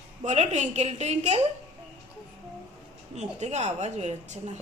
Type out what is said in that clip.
বলো twinkle twinkle. মুখ থেকে আওয়াজ বেরোচ্ছে না।